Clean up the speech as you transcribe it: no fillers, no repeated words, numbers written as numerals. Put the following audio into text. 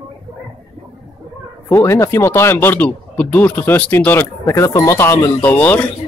فوق هنا في مطاعم برضو بتدور 360 درجة. إحنا كده في المطعم الدوار.